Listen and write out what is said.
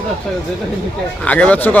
আগে বেচছো।